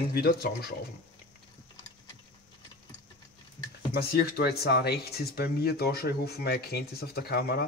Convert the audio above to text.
Wieder zusammenschrauben. Man sieht da jetzt auch rechts ist bei mir da schon, ich hoffe, man erkennt es auf der Kamera.